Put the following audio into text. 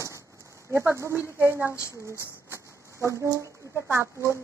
Kaya pag bumili kayo ng shoes, huwag niyo itatapon.